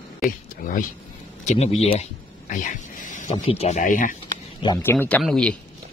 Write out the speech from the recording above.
Ê, trời ơi, chín rồi quý vị ơi. Ây da, trong khi chờ đợi ha, làm chén nước chấm đó quý vị.